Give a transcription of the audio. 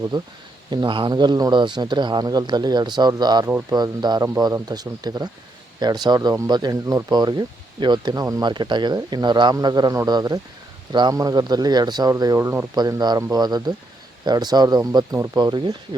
ಇನ್ನು ಹಾನಗಲ್ ನೋಡೋದು ಸ್ನೇಹಿತರೆ, ಹಾನಗಲ್ದಲ್ಲಿ 2600 ರೂಪಾಯಿಂದ ಆರಂಭವಾದಂಥ ಶುಂಠಿ ದರ 2800 ರೂಪಾಯಿವರೆಗೆ ಇವತ್ತಿನ ಒಂದು ಮಾರ್ಕೆಟ್ ಆಗಿದೆ. ಇನ್ನು ರಾಮನಗರ ನೋಡೋದಾದರೆ, ರಾಮನಗರದಲ್ಲಿ 2700 ರೂಪಾಯಿಂದ ಆರಂಭವಾದದ್ದು 2900 ರೂಪಾಯಿವರೆಗೆ.